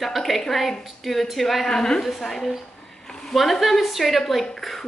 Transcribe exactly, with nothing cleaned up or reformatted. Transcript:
Okay, can I do the two I haven't mm-hmm. decided? One of them is straight up like